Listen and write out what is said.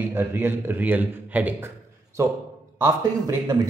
A real, real headache. So after you break the middle